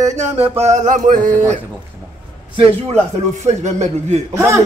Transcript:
C'est bon, c'est bon, c'est bon. Ces jours-là, c'est le feu que je vais mettre le vieux. On va